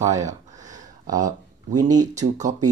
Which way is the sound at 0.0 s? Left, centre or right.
Right.